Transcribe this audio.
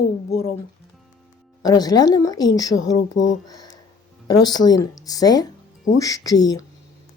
Стовбуром. Розглянемо іншу групу рослин – це кущі.